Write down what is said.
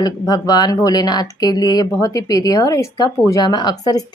भगवान भोलेनाथ के लिए ये बहुत ही प्रिय है और इसका पूजा में अक्सर।